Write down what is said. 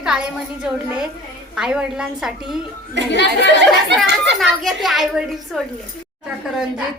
काळेमणी जोडले, आई वडिलांसाठी नाव घेते, आई वडील सोडले. करंजीत.